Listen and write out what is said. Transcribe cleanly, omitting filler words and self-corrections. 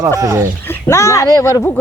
না। রে এবার।